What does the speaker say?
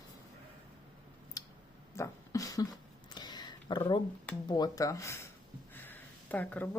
Да. Робота. Так, робота.